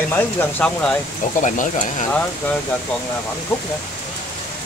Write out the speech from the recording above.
Mới gần xong rồi. Ủa, có bài mới rồi hả? Đó, gần còn khoảng khúc nữa.